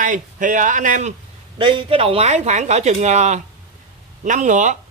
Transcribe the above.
Này thì anh em đi cái đầu máy khoảng cỡ chừng 5 ngựa.